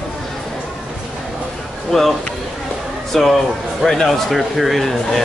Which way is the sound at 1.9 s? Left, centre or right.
Centre.